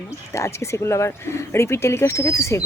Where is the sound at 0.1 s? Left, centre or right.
Left.